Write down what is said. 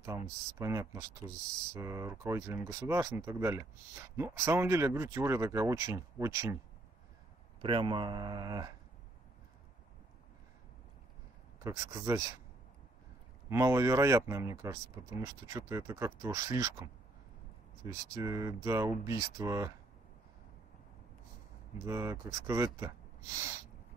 Там, понятно, что с руководителем государства и так далее. Но на самом деле, я говорю, теория такая очень-очень прямо, как сказать, маловероятная, мне кажется, потому что что-то это как-то уж слишком. То есть до убийства, да, как сказать-то,